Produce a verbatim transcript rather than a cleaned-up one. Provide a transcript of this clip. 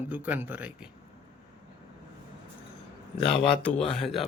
દુકાન ભરાઈ ગઈ. જા વાતું વાહે જા.